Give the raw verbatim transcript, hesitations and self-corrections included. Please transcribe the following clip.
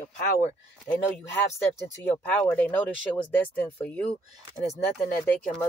Power. They know you have stepped into your power. They know this shit was destined for you, and it's nothing that they can.